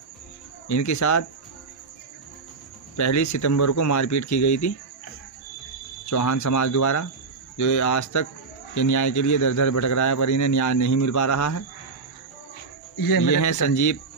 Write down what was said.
इनके साथ 1 सितंबर को मारपीट की गई थी चौहान समाज द्वारा, जो आज तक ये न्याय के लिए दर दर भटक रहा है, पर इन्हें न्याय नहीं मिल पा रहा है। ये हैं संजीव।